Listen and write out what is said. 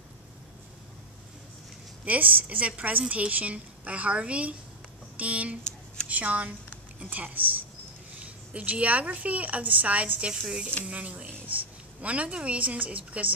This is a presentation by Harvey, Dean, Sean, and Tess. The geography of the sides differed in many ways. One of the reasons is because